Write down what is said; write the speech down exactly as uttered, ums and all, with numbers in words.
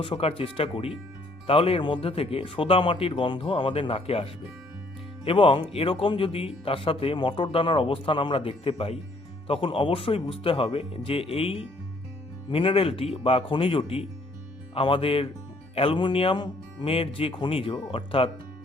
শোকার চেষ্টা করি, তাহলে এর মধ্যে থেকে সোদা মাটির গন্ধ আমাদের নাকে আসবে। এবং এরকম যদি তার সাথে মটর দানার অবস্থান আমরা দেখতে পাই, তখন অবশ্যই বুঝতে হবে যে এই মিনারেলটি বা খনিজটি আমাদের অ্যালুমিনিয়ামের যে খনিজ, অর্থাৎ।